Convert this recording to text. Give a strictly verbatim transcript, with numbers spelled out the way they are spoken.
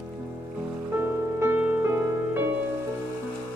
(no speech)